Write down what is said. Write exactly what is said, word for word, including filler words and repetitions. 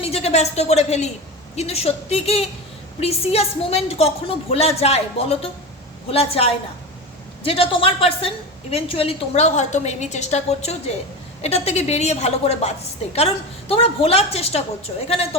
নিজেকে ব্যস্ত করে ফেলি, কিন্তু সত্যি কি প্রিসিয়াস মোমেন্ট কখনো ভোলা যায় বলো তো? ভোলা যায় না। যেটা তোমার পার্সন, ইভেনচুয়ালি তোমরাও হয়তো মেবি চেষ্টা করছো যে এটার থেকে বেরিয়ে ভালো করে বাঁচতে, কারণ তোমরা ভোলার চেষ্টা করছো এখানে।